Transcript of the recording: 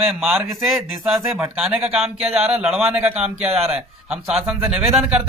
मार्ग से, दिशा से भटकाने का काम किया जा रहा है, लड़वाने का काम किया जा रहा है। हम शासन से निवेदन करते।